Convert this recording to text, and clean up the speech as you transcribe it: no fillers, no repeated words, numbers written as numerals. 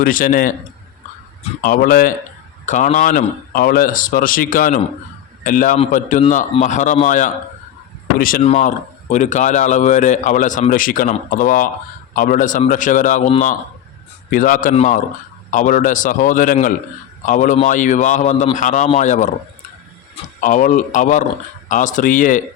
പുരുഷനെ അവളെ കാണാനും അവളെ സ്പർശിക്കാനും എല്ലാം പറ്റുന്ന മഹറമായ പുരുഷന്മാർ ഒരു കാലയളവ് വരെ അവളെ സംരക്ഷിക്കണം. അഥവാ അവളുടെ സംരക്ഷകരാകുന്ന പിതാക്കന്മാർ, അവളുടെ സഹോദരങ്ങൾ, അവളുമായി വിവാഹബന്ധം ഹറാമായവർ, അവർ ആ സ്ത്രീയെ.